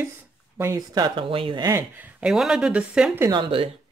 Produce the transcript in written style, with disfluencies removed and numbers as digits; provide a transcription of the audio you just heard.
When you start and when you end. And you want to do the same thing on the